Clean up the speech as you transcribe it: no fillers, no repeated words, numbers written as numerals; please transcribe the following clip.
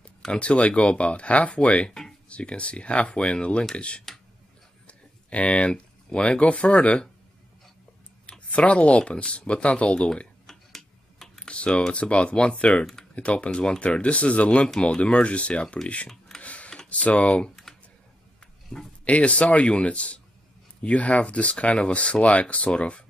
until I go about halfway, so you can see halfway in the linkage. And when I go further, throttle opens, but not all the way. So it's about 1/3. It opens 1/3. This is the limp mode, emergency operation. So ASR units, you have this kind of a slack sort of.